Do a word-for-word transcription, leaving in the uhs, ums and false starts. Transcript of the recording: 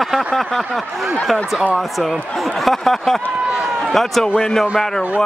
That's awesome. That's a win no matter what.